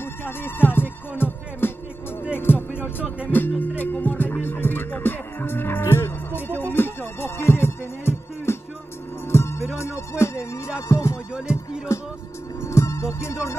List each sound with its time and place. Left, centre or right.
0.0 s music: left